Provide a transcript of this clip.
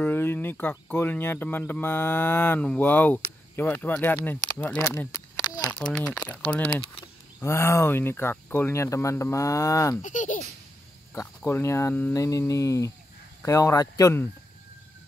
Ini kakulnya teman-teman. Wow. Coba lihat nih, coba lihat nih. Kakulnya nih. Wow, ini kakulnya teman-teman. Kakulnya ini nih. Keong racun.